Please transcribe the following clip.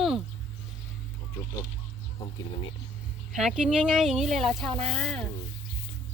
จุดดู ผมกินกันนี้ หากินง่ายๆอย่างนี้เลยเหรอชาวนา อืม